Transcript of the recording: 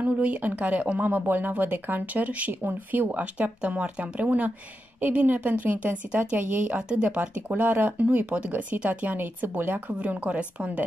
Anului, în care o mamă bolnavă de cancer și un fiu așteaptă moartea împreună, ei bine, pentru intensitatea ei atât de particulară, nu-i pot găsi Tatianei Țâbuleac vreun corespondent.